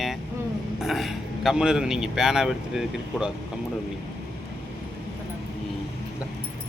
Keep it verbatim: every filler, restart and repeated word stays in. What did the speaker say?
ம். கம்முன்னு இருங்க. நீங்கள் பேனாவை எடுத்துகிட்டு இருக்கக்கூடாது. கம்முன்னு இருங்க நீங்கள். ம், இந்தா.